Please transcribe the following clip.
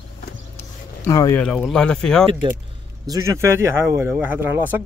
ها يا لا والله لا فيها كذاب، زوج مفاتيح، ها ولا واحد راه لاصق.